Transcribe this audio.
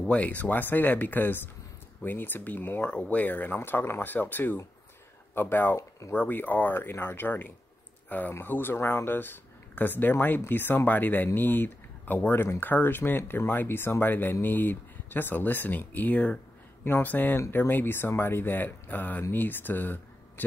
Way. So I say that because we need to be more aware, and I'm talking to myself too, about where we are in our journey, who's around us, because there might be somebody that need a word of encouragement. There might be somebody that need just a listening ear. You know what I'm saying? There may be somebody that needs to